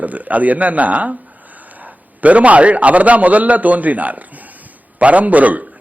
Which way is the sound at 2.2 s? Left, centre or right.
Right.